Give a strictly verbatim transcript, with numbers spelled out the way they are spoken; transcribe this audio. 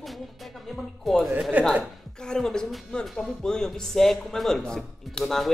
Todo mundo pega a mesma micose, tá ligado? Caramba, mas eu não, mano, tomo banho, eu me seco, mas, mano, você entrou na água.